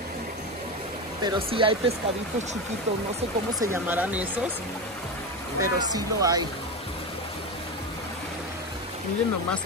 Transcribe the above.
Pero sí hay pescaditos chiquitos, no sé cómo se llamarán esos, pero sí lo hay. Miren nomás.